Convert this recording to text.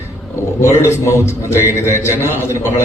Word of mouth ಅಂತ ಏನಿದೆ, ಜನ ಅದನ್ನ ಬಹಳ.